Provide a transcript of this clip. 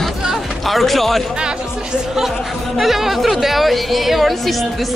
Er du klar? Jeg er så stressa. Jeg trodde jeg var den siste.